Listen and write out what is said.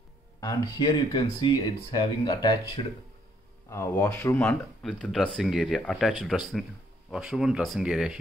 And here you can see it's having attached washroom and with dressing area, attached dressing washroom and dressing area.